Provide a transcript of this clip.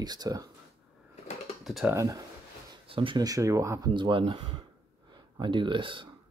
To turn. So I'm just going to show you what happens when I do this.